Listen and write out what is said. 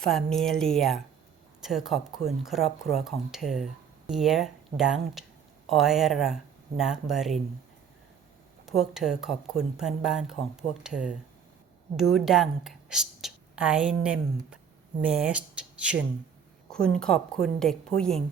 Familie เธอขอบคุณครอบครัวของเธอ Ihr dankt eurer Nachbarin พวกเธอขอบคุณเพื่อนบ้านของพวกเธอ Du dankst einem Mädchen คุณขอบคุณเด็กผู้หญิง